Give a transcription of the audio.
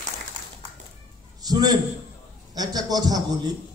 শুনেন, একটা কথা বলি।